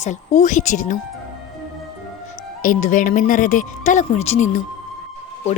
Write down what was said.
ഊഹിച്ചിരുന്നു. എന്തു വേണമെന്നറിയാതെ തല കുനിച്ചു നിന്നു.